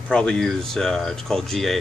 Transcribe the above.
Probably use, it's called GA.